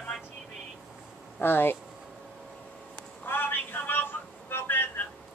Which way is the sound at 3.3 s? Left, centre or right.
Left.